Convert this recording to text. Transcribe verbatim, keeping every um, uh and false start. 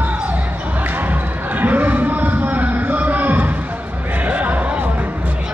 Dos más para Cachorros.